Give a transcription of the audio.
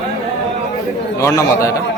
নর না মাদা এটা?